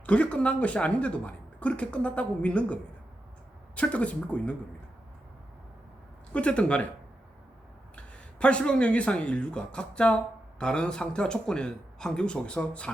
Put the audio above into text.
그게 끝난 것이 아닌데도 말입니다. 그렇게 끝났다고 믿는 겁니다. 철저같이 믿고 있는 겁니다. 어쨌든 간에 80억 명 이상의 인류가 각자 다른 상태와 조건의 환경 속에서